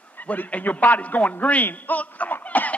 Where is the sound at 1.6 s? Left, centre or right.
Left.